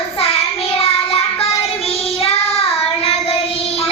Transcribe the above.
मिळाला करवीर नगरीला.